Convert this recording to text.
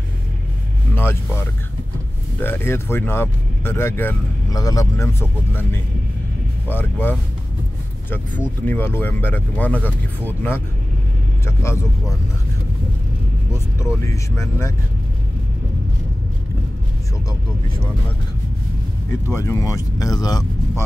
Nagy park. De hétfői nap reggel legalább nem szokott lenni parkban. Csak futni való emberek vannak, akik futnak, csak azok vannak. Busz, trolli is mennek, sok autók is vannak. Itt vagyunk most, ez a